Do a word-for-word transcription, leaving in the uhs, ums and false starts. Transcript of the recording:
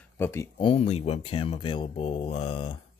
About the only webcam available uh,